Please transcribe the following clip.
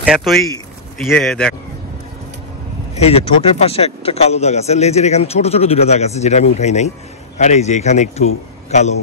এতই ইয়ে দেখ, এই যে ঠোঁটের পাশে একটা কালো দাগ আছে, লেজের এখানে ছোট ছোট দুটো দাগ আছে যেটা আমি উঠাই নাই, আর এই যে এখানে একটু কালো।